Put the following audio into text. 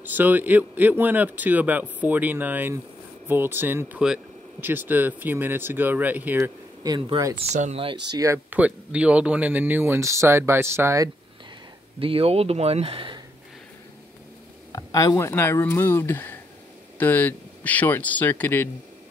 So it went up to about 49 volts input just a few minutes ago right here in bright sunlight. See, I put the old one and the new one side by side. The old one, I went and I removed the short-circuited